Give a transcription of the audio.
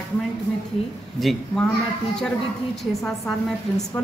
Department में थी जी। वहाँ मैं टीचर भी थी, 6-7 साल मैं प्रिंसिपल।